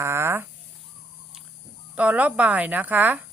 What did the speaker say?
ตอนรอบบ่ายนะคะ